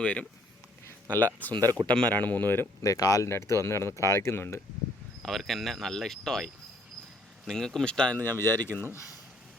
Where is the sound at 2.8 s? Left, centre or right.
Left.